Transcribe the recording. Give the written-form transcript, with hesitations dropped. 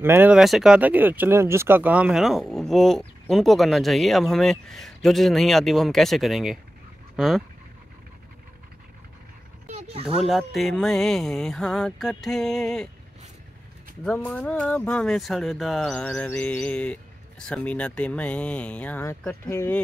मैंने तो वैसे कहा था कि चले जिसका काम है ना वो उनको करना चाहिए। अब हमें जो चीज़ नहीं आती वो हम कैसे करेंगे। हाँ ढोला ते मैं हाँ कठे, ज़माना भावें सड़दा रवे, समीना ते मैं हाँ कठे।